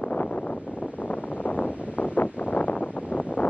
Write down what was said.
(no speech)